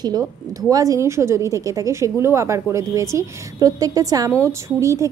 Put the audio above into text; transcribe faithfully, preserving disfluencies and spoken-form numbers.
ছিল, ধোয়া জিনিসও যদি থেকে থাকে সেগুলোও আবার করে ধুয়েছি। প্রত্যেকটা চামচ, ছুরি থেকে।